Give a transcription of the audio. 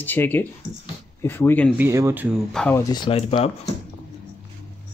Check it if we can be able to power this light bulb.